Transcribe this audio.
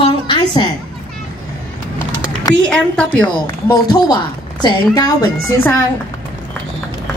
Isaac、BMW Motowa 鄭家榮先生。